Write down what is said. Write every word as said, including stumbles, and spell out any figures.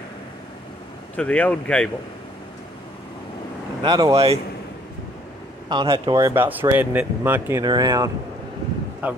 to the old cable. And that way, I don't have to worry about threading it and monkeying around. I've